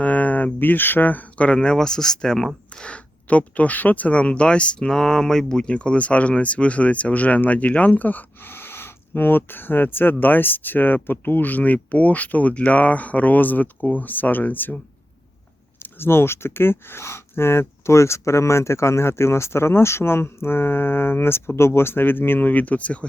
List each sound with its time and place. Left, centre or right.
0.0 s a sound: left
1.5 s speech: centre
2.6 s speech: left
15.8 s speech: left